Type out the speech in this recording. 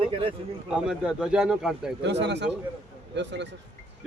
ಆಮೇಲೆ ಧ್ವಜಾನು ಕಾಣ್ತಾ ಇತ್ತು. ದೇವಸ್ಥಾನ ಸರ್.